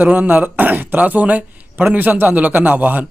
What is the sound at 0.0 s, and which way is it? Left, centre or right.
A man's voice, right.